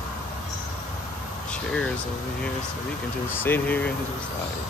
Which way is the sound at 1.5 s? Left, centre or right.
Centre.